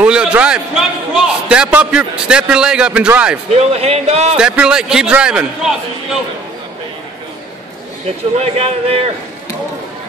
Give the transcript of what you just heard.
Julio, drive. Step your leg up and drive. Peel the hand off. Step your leg. Keep driving. Get your leg out of there.